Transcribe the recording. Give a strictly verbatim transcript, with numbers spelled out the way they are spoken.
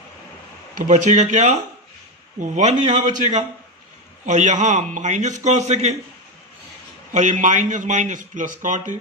तो बचेगा क्या? वन यहां बचेगा और यहां माइनस कॉसेक ए और ये minus minus plus cot A.